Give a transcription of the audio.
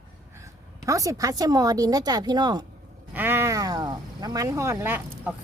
เฮาสิผัดใส่หม้อดินนะจ้าพี่น้อง อ้าว น้ำมันฮ้อนละเอา